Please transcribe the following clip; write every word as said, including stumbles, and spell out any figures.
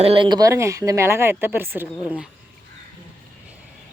அதில் இங்கே பாருங்கள், இந்த மிளகாய் எத்த பெருசு இருக்குது பாருங்க.